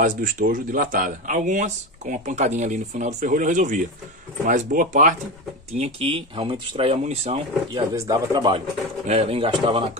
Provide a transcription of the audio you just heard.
Base do estojo dilatada. Algumas, com uma pancadinha ali no final do ferrolho, eu resolvia. Mas boa parte tinha que realmente extrair a munição e às vezes dava trabalho, né? Ela engastava na